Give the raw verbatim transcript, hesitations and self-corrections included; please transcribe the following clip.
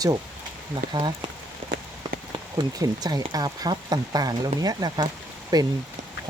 จกนะคะ คนเข็นใจอาภัพต่างๆ เหล่านี้นะคะ เป็น